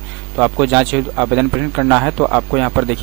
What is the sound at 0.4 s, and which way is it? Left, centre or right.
Speech, centre.